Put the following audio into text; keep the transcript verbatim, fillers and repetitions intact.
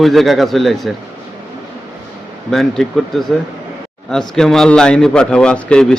ওই যে কাকা চলে আইছে, ব্যান্ড ঠিক করতেছে। আজকে মাল লাইনে পাঠাবো, আজকে।